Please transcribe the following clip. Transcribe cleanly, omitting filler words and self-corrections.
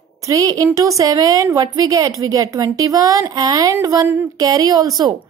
3 into 7, what we get? We get 21 and 1 carry also.